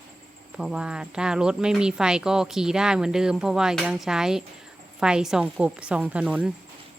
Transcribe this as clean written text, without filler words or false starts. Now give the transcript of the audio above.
เพราะว่าถ้ารถไม่มีไฟก็ขี่ได้เหมือนเดิม เพราะว่ายังใช้ ไฟส่องกบส่องถนน